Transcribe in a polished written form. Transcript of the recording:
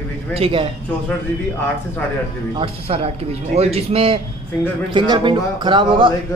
ठीक है। 64 GB 8 से 8.5 के बीच। 8 से 8.5 के बीच में। और जिसमें फिंगरप्रिंट खराब होगा।